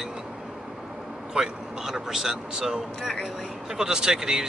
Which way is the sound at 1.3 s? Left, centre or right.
Centre.